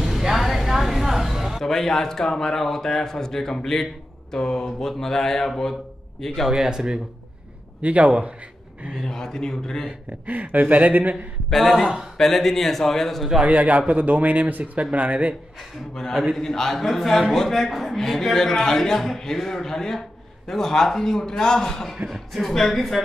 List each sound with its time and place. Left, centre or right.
0.0 s music: centre
1.6 s a man's voice: centre
6.6 s speech: centre
7.8 s speech: right
9.0 s a man's voice: centre
9.8 s speech: right
11.5 s speech: centre
13.5 s speech: right
15.9 s a man's voice: centre